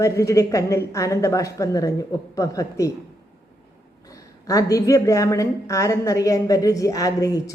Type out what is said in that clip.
വരരുചിയുടെ കണ്ണിൽ ആനന്ദബാഷ്പം നിറഞ്ഞു, ഒപ്പം ഭക്തി. ആ ദിവ്യ ബ്രാഹ്മണൻ ആരെന്നറിയാൻ വരരുചി ആഗ്രഹിച്ചു.